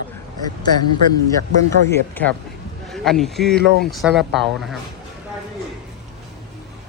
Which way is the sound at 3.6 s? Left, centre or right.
Right.